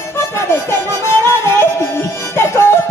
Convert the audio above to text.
Otra vez se enamoró de ti.